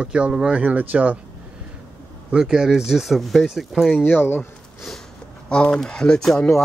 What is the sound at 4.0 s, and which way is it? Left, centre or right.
Speech, left.